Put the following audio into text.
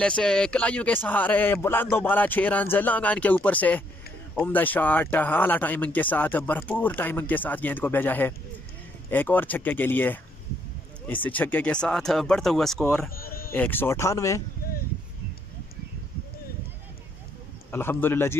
से कलाइयों के सहारे बुलंद बाला 6 run long on के ऊपर से उम्दा शॉट, आला टाइमिंग के साथ, भरपूर टाइमिंग के साथ गेंद को भेजा है एक और छक्के के लिए। इस छक्के के साथ बढ़ता हुआ स्कोर 198। अल्हम्दुलिल्लाह जी।